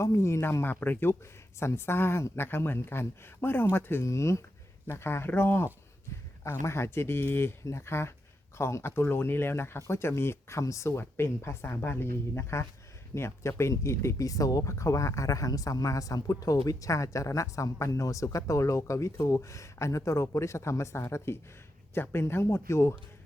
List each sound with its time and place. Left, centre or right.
0.0 s speech: left